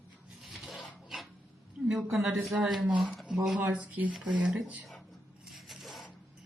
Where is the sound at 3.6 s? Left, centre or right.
Centre.